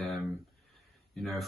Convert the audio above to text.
You know,